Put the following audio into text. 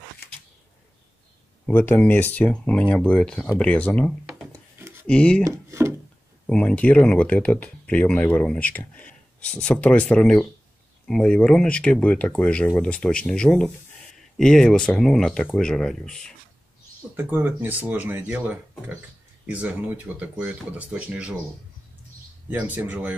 В этом месте у меня будет обрезано и вмонтирован вот этот приемная вороночка. Со второй стороны моей вороночки будет такой же водосточный желоб, и я его согну на такой же радиус. Вот такое вот несложное дело, как изогнуть вот такой вот водосточный желоб. Я вам всем желаю.